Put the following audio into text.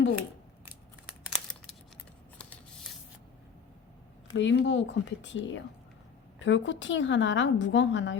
Rainbow confetti예요. 별 코팅 하나랑 무광 하나.